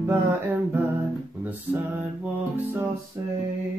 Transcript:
By and by, when the sidewalks are safe.